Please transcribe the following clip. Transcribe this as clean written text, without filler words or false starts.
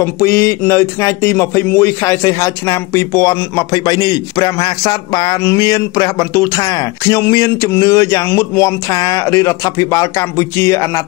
គម្ពីរនៅថ្ងៃទី21ខែសីហាឆ្នាំ2023នេះ។ ព្រះមហាក្សត្របានមានព្រះបន្ទូលថា ខ្ញុំមានជំនឿយ៉ាងមុតមាំថា រាជរដ្ឋាភិបាលកម្ពុជាអាណត្តិ